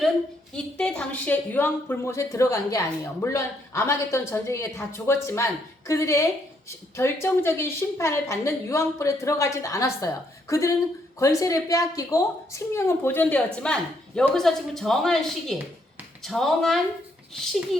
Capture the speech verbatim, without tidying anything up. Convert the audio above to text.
이때 당시에 유황불못에 들어간 게 아니에요. 물론 아마겟돈 전쟁에 다 죽었지만 그들의 결정적인 심판을 받는 유황불에 들어가진 않았어요. 그들은 권세를 빼앗기고 생명은 보존되었지만 여기서 지금 정한 시기, 정한 시기.